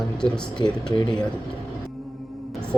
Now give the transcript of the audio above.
വാങ്ങിയിട്ട് റിസ്ക് ചെയ്ത് ട്രേഡ് ചെയ്യാതിരിക്കുക.